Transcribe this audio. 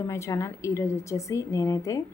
My channel. ఈరోజు వచ్చేసి నేనైతే